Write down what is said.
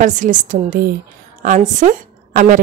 పరిశీలిస్తుంది? Answer America.